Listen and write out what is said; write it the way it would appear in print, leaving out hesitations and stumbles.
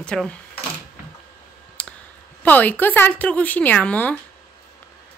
Poi cos'altro cuciniamo?